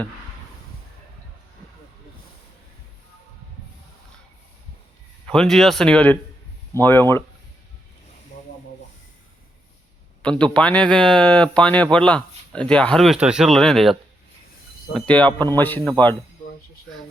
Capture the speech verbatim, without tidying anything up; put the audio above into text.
फळजी जास्त निघाले माव्यामुळं. मावा मावा. पण तो पाण्यात पाण्या पडला आणि ते हार्वेस्टर शिरलं नाही त्याच्यात, मग ते आपण मशीननं पाडलं. दोनशे.